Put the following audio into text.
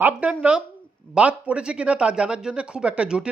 আপনার নাম বাদ পড়েছে কিনা তা জানার জন্য খুব একটা জটিল।